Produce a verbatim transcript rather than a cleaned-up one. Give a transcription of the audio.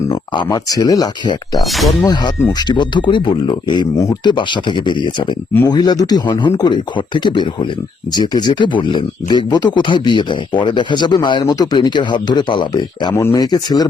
আমার ছেলে লাখে একটা। তন্ময় হাত মুষ্টিবদ্ধ করে বলল, এই মুহূর্তে বাসা থেকে বেরিয়ে যাবেন। মহিলা দুটি হনহন করে ঘর থেকে বের হলেন। যেতে যেতে বললেন, দেখবো তো কোথায় বিয়ে দেয়, পরে দেখা যাবে মায়ের মতো প্রেমিকের হাত ধরে পালাবে। এমন মেয়েকে ছেলের।